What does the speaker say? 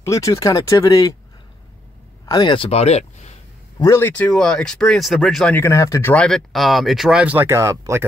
Bluetooth connectivity. I think that's about it. Really, to experience the Ridgeline, you're going to have to drive it. It drives like a